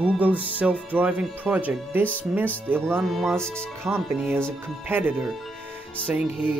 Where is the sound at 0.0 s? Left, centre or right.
Right.